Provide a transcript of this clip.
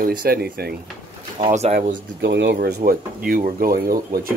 Really said anything. All I was going over is what you were going, what you